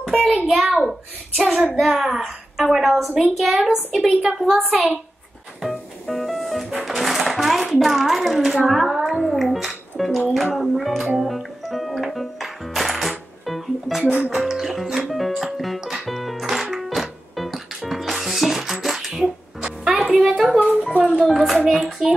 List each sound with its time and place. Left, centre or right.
0.0 s a sound: centre
0.5 s a child's voice: centre
1.8 s a child's voice: centre
4.1 s a child's voice: centre
4.4 s a child's voice: centre
5.6 s music: centre
7.8 s a child's voice: centre
8.6 s music: centre
10.3 s a child's voice: centre
11.1 s music: centre
20.4 s hands: centre
20.9 s speech: right
21.2 s a child's voice: centre
21.6 s hands: centre